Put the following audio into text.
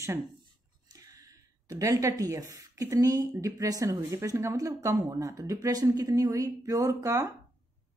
तो delta TF कितनी depression हुई, डिप्रेशन का मतलब कम होना, तो डिप्रेशन कितनी हुई प्योर का।